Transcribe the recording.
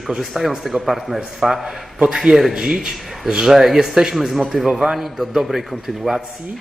Korzystając z tego partnerstwa, potwierdzić, że jesteśmy zmotywowani do dobrej kontynuacji.